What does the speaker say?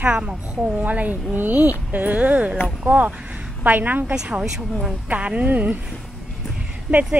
ชาหมอคงอะไรอย่างนี้ เราก็ไปนั่งกระเช้าชมเมืองกัน เบ็ดเสร็จ